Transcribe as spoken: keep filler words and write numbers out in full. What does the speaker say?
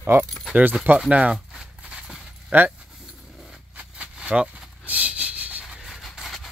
Oh, there's the pup now. Hey. Oh.